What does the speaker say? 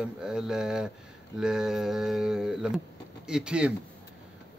לעיתים.